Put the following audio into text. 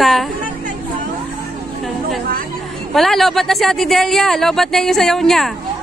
Wala, lobat na si Ate Delia. Lobat na yung sayaw niya.